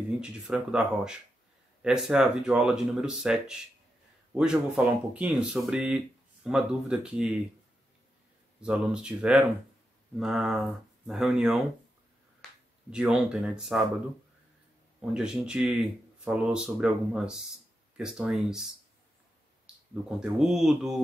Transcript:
20 de Franco da Rocha. Essa é a videoaula de número 7. Hoje eu vou falar um pouquinho sobre uma dúvida que os alunos tiveram na reunião de ontem, né, de sábado, onde a gente falou sobre algumas questões do conteúdo.